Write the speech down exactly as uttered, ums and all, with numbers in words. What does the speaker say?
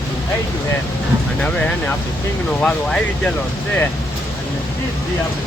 થઈ ગયું છે. અને હવે એને આપણે સિંગનો વારો આવી ગયેલો છે, એટલે સીધી આપણે.